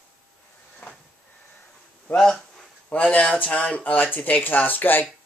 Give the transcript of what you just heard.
Well, right now time, I'd like to thank Class Greg.